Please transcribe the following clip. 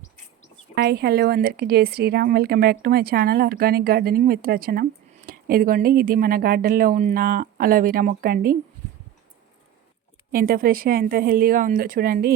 Hi hello అందరికీ జై Sriram. Welcome back to my channel organic gardening with Rachana. ఇదిగోండి, ఇది మన గార్డెన్లో ఉన్న అలోవెరా మొక్క అండి. ఎంత ఫ్రెష్గా ఎంత హెల్తీగా ఉందో చూడండి.